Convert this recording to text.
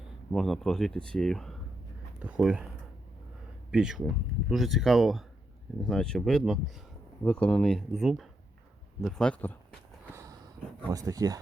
Можна прогріти цією такою пічкою. Дуже цікаво, я не знаю, чи видно, виконаний зуб, дефлектор. Ось такі.